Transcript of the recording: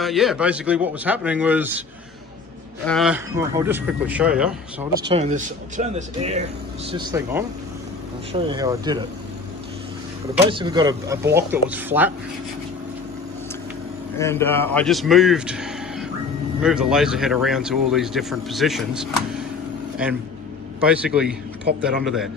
Yeah, basically what was happening was, well, I'll just quickly show you. So I'll just turn this air assist thing on. I'll show you how I did it. But I basically got a block that was flat, and I just moved the Laserhead around to all these different positions and basically popped that under there.